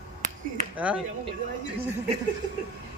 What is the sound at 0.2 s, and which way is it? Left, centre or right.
Music, right.